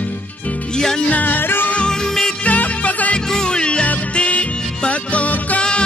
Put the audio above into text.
Yana rumita pasaykullaptiy Paco.